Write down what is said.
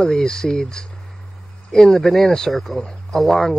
Of these seeds in the banana circle along.